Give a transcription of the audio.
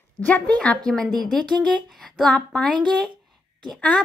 जब भी आप ये मंदिर देखेंगे तो आप पाएंगे कि आप।